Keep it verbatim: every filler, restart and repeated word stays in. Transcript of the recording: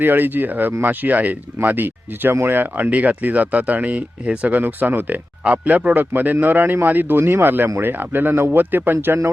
अळी जी अ, माशी आहे मादी, जिच्यामुळे अंडी घातली जातात आणि हे सगळं नुकसान होते. आपल्या प्रोडक्टमध्ये नर आणि मादी दोन्ही मारल्यामुळे आपल्याला नव्वद ते पंच्याण्णव.